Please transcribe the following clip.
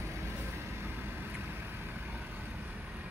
(no speech)